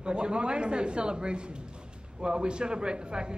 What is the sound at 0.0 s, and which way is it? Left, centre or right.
A man's voice, right.